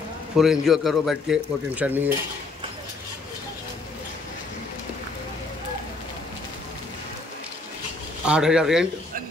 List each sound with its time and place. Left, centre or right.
0.4 s speech: centre
8.3 s speech: centre